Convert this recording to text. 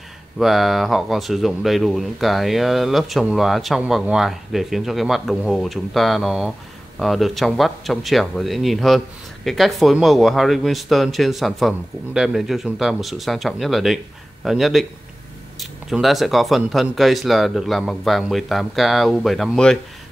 Và họ còn sử dụng đầy đủ những cái lớp chống lóa trong và ngoài để khiến cho cái mặt đồng hồ của chúng ta nó được trong vắt, trong trẻo và dễ nhìn hơn. Cái cách phối màu của Harry Winston trên sản phẩm cũng đem đến cho chúng ta một sự sang trọng nhất định. Chúng ta sẽ có phần thân case là được làm bằng vàng 18 KAU 750.